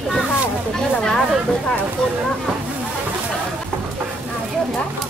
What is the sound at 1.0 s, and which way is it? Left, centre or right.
Speech, centre.